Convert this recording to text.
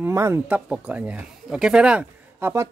Mantap pokoknya. Oke Vera, apa